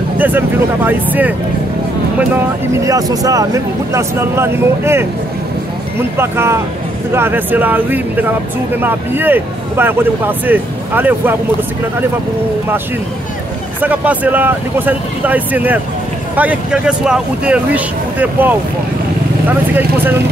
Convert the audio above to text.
Dezyèm vil Okap Ayisyen, mwen nan imilyasyon sa, menm wout nasyonal la nimewo 1, moun pa ka travèse lari, m te kapab di w menm a pye, ou pa gen kote pou pase, alevwa pou motosiklèt, alevwa pou machin. Sa k ap pase la, li konsène tout Ayisyen nèt. Pa gen kèlkeswa ou te rich, ou te pòv. Sa vle di ke li konsène nou.